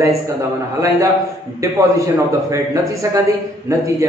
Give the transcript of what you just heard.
ڪندا معنيٰ هلائيندا، deposition of the feet نه ٿي سگهندي، نتيجي.